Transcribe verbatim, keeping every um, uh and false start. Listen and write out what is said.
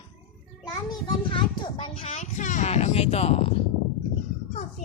แล้วมีบรรทัดจุดบรรทัดค่ะ ค่ะแล้วไงต่อ ขอบ